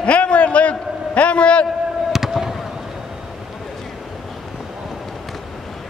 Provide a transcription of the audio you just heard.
Hammer it, Luke. Hammer it.